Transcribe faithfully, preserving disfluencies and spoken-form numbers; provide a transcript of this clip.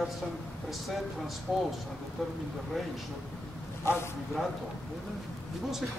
Have some preset transpose and determine the range of add vibrato. It was a